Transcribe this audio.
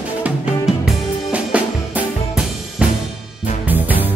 (no speech)